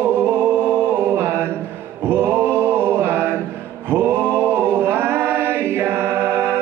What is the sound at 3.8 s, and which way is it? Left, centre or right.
Singing, right.